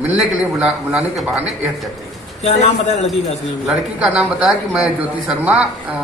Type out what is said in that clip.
मिलने के लिए बुलाने के बहाने यह हत्या की। क्या नाम बताया लड़की का? लड़की का नाम बताया कि मैं ज्योति शर्मा,